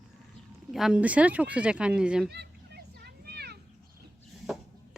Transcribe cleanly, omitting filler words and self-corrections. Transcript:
Yani dışarı çok sıcak anneciğim.